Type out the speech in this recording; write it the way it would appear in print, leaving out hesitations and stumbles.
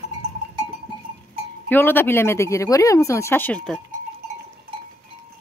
Yolu da bilemedi geri. Görüyor musunuz? Şaşırdı.